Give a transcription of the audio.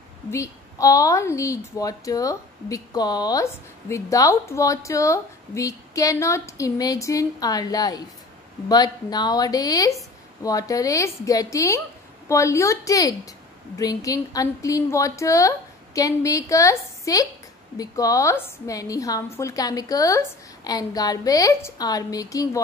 We all need water because without water we cannot imagine our life. But nowadays water is getting polluted. Drinking unclean water can make us sick because many harmful chemicals and garbage are making